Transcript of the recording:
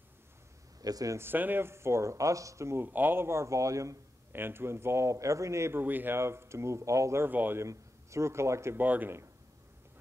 It's an incentive for us to move all of our volume and to involve every neighbor we have to move all their volume through collective bargaining.